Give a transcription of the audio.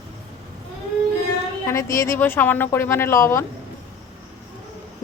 এখানে দিয়ে দিব সামান্য পরিমাণে লবণ।